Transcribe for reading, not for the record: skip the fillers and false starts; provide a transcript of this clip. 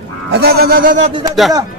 Ada, ada, ada, ada, ada, ada.